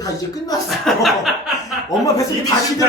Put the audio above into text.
다 이제 끝났어. 엄마 뱃속에 다 시들.